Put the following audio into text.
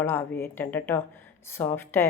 ആവി കയറ്റണ്ട കേട്ടോ. സോഫ്റ്റായ.